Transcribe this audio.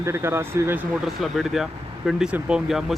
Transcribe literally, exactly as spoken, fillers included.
करा, श्री गणेश मोटर्सला भेट द्या, कंडिशन पाहून घ्या. मस्त.